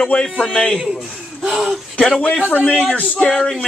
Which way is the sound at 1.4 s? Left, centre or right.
Centre.